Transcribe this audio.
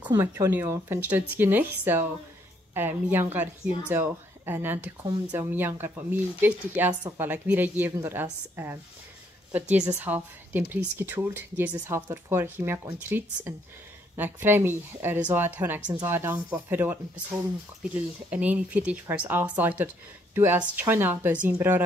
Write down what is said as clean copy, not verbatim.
Komen ekj kaun nu aul fa een Stootje nich, soo, mie jankat hia un soo nenn to komen, soo mie jankat, waut mie wichtich es, daut well ekj wiedajäwen, daut es, daut Jesus haft dän Pries jetolt, Jesus haft daut foadich jemoakt aum Kjriez, un ekj frei mie soo, un ekj sie sea dankboa fa daut. En Psalm Kapitel 49, Varsch 8 sajcht daut: Doa es kjeena, dee sien Brooda